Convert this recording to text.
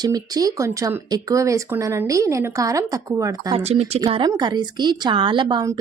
పచ్చిమిర్చి కొంచెం ఎక్కువ వేసుకున్నానండి. నేను కారం తక్కువ వాడతాను. పచ్చిమిర్చి కారం కర్రీస్కి చాలా బాగుంటుంది.